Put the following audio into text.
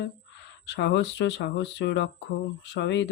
সহস্র সহস্র রক্ষ সবে।